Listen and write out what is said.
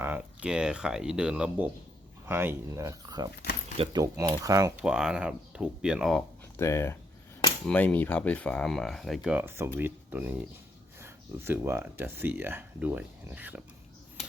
แก้ไขเดินระบบ ให้นะครับ กระจกมองข้างขวานะครับ ถูกเปลี่ยนออกแต่ ไม่มีพับไฟฟ้ามา แล้วก็สวิตช์ตัวนี้ รู้สึกว่าจะเสียด้วยนะครับ